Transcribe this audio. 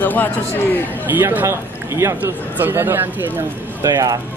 的话就是一样，它一样就是整个的。 2天哦。对啊。